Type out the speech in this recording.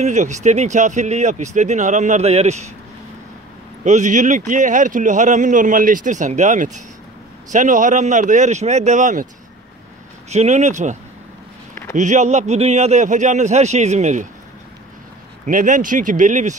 Yok. İstediğin kafirliği yap, istediğin haramlarda yarış. Özgürlük diye her türlü haramı normalleştirsen devam et. Sen o haramlarda yarışmaya devam et. Şunu unutma. Yüce Allah bu dünyada yapacağınız her şeye izin veriyor. Neden? Çünkü belli bir